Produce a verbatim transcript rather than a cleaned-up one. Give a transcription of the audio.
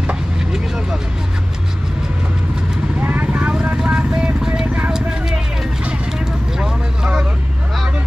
गावरान वांबे, मळे गावरान.